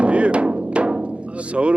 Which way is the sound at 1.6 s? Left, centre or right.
Right.